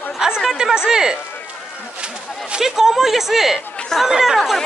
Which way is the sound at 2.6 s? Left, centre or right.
Centre.